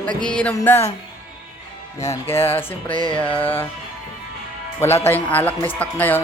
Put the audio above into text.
Nagiinom na. Yan, kaya siyempre wala tayong alak na stock ngayon.